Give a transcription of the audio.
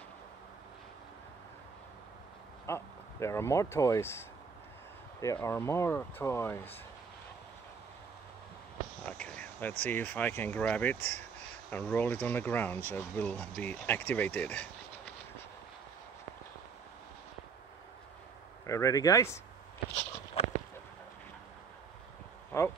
Oh, there are more toys. There are more toys. Okay, let's see if I can grab it and roll it on the ground so it will be activated. Are you ready, guys? Oh.